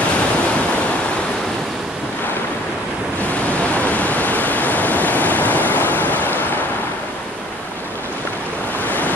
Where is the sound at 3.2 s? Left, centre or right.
Left.